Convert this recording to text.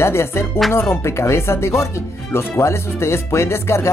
De hacer unos rompecabezas de Gorky, los cuales ustedes pueden descargar.